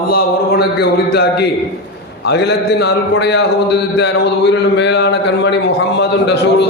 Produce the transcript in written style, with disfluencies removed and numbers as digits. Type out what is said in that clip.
அல்லாஹ் ஒருவனுக்கு உரித்தாக்கி அகிலத்தின் அருள்கொடையாக வந்துதித்த நமது உயிரிலும் மேலான கண்மணி முஹம்மதுன் ரசூலுல்லாஹி.